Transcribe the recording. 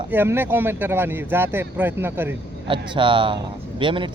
એમને કોમેન્ટ કરવાની જાતે પ્રયત્ન કરીને. અચ્છા, 2 મિનિટ.